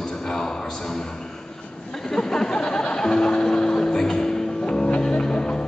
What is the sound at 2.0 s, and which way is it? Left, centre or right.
Music, centre.